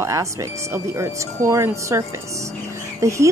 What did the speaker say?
Aspects of the Earth's core and surface. The